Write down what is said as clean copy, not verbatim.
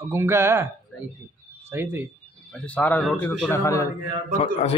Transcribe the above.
गूंगा है। सही थी, सही थी। वैसे सारा रोटी तो तूने खा लिया।